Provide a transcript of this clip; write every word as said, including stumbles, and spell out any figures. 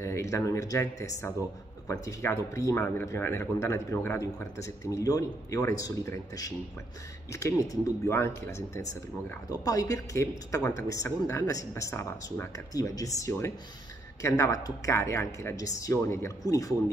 Eh, il danno emergente è stato quantificato prima nella, prima, nella condanna di primo grado in quarantasette milioni e ora in soli trentacinque, il che mette in dubbio anche la sentenza primo grado. Poi perché tutta quanta questa condanna si basava su una cattiva gestione che andava a toccare anche la gestione di alcuni fondi.